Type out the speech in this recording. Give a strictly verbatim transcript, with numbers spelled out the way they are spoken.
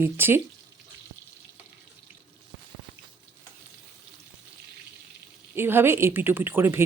নিচ্ছি। এইভাবে এপিট ওপিট করে।